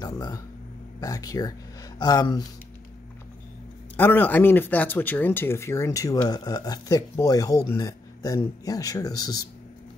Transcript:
On the back here. I don't know. I mean, if that's what you're into, if you're into a thick boy holding it, then yeah, sure, this is